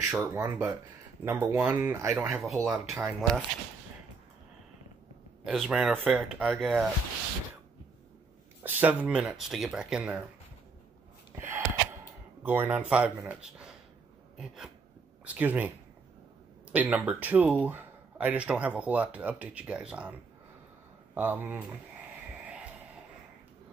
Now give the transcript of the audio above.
Short one, but number one, I don't have a whole lot of time left. As a matter of fact, I got 7 minutes to get back in there. Going on 5 minutes. Excuse me. And number two, I just don't have a whole lot to update you guys on.